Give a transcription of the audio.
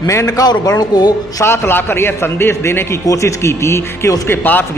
मेनका और वरुण को साथ लाकर यह संदेश देने की कोशिश की थी कि उसके पास।